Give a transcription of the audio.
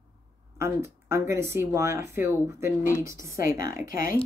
And I'm going to see why I feel the need to say that, okay?